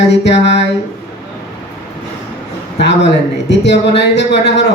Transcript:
দিতে হয়, তা বলেন নাই। দ্বিতীয় প্রণালীতে কয়টা হরফ?